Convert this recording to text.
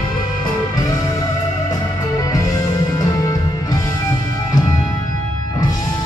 (no speech)